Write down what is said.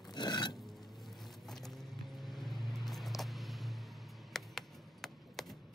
(no speech)